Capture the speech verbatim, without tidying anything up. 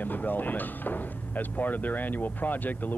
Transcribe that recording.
Development. As part of their annual project, the